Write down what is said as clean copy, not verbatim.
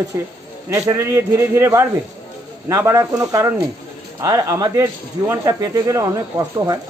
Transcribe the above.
Naturally ধীরে ধীরে বাড়বে, না বাড়ার কোনো কারণ নেই। আর আমাদের জীবনটা পেতে গেলে অনেক কষ্ট হয়।